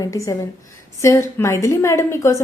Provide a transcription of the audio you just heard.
27. Sir, Mythili madam మీకోసం.